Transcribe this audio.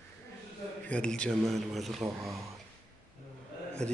في هذا الجمال وهذا الروعة. هذه.